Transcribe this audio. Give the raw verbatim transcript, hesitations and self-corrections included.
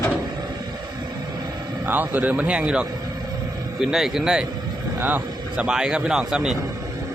เอาตัวเดินมันแห้งอยู่ดอก ขึ้นได้ขึ้นได้เอาสบายครับพี่น้องซ้ำนี่